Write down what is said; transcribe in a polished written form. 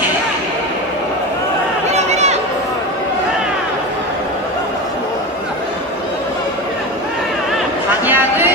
방향을.